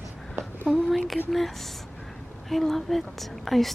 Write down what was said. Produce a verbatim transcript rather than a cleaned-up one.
Oh my goodness. I love it. I used